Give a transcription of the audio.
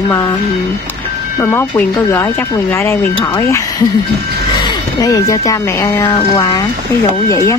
Mà mai mốt Quyền có gửi chắc Quyền lại đây Quyền hỏi để gì cho cha mẹ quà, ví dụ vậy á.